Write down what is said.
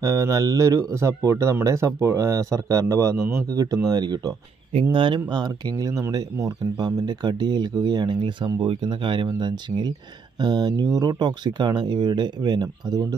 നല്ലൊരു സപ്പോർട്ട് നമ്മുടെ സർക്കാരിന്റെ ഭാഗത്തു നിന്ന് നമുക്ക് കിട്ടുന്നതായിരിക്കും കേട്ടോ. എങ്ങാനും ആർക്കെങ്കിലും നമ്മുടെ മൂർഖൻ പാമ്പിന്റെ കടി ഏൽക്കുകയാണെങ്കിൽ സംഭവിക്കുന്ന കാര്യം എന്താണെന്ന് വെച്ചെങ്കിൽ ന്യൂറോ ടോക്സിക്കാണ് ഇവയുടെ വെനം. അതുകൊണ്ട്.